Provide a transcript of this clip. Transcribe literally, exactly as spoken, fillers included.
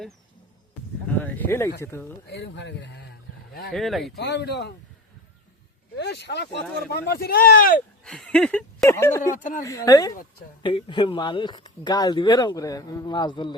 হ্যাঁ, সে লাগছে তো। এরকম খারাপ করে, হ্যাঁ। সে লাগছে। এ শালা কত বড় পান মারছে রে। বাচ্চা না কি বাচ্চা। মানুষ গাল দিবে এরকম করে মাছ ধরলে।